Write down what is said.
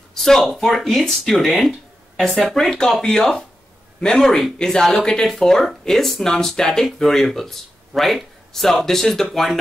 So for each student, a separate copy of memory is allocated for its non-static variables, right? So this is the point.